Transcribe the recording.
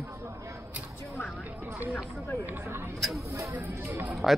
I